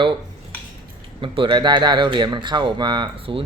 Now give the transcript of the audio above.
มันเปิดรายได้ได้แล้วเหรียญมันเข้ามา